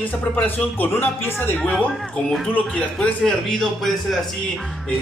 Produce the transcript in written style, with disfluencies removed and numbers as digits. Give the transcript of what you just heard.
Esta preparación con una pieza de huevo, como tú lo quieras, puede ser hervido, puede ser así,